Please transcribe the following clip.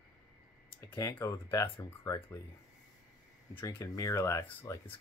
I can't go to the bathroom correctly. I'm drinking Miralax like it's